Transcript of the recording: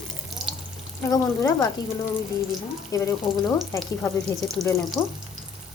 দেখো বন্ধুরা, বাকিগুলো আমি দিয়ে দিলাম। এবারে ওগুলো একইভাবে ভেজে তুলে নেব।